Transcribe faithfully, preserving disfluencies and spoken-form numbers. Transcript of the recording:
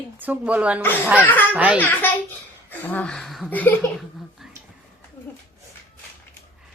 શું બોલવાનું? ભાઈ, ભાઈ, હા.